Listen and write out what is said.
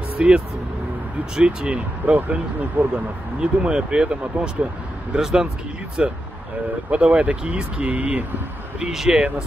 Средств в бюджете правоохранительных органов, не думая при этом о том, что гражданские лица, подавая такие иски и приезжая на